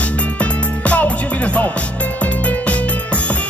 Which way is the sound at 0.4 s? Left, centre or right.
Centre.